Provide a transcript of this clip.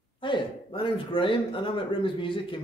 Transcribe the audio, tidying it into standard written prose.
Hiya, my name's Graham and I'm at Rimmers Music in